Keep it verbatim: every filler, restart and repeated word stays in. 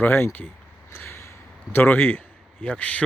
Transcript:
Дорогенький, дорогі, якщо.